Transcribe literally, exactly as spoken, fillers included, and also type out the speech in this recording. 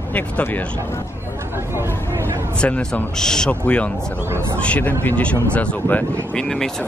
Niech w to wierzy. Ceny są szokujące po prostu. siedem pięćdziesiąt za zupę. W innym miejscu.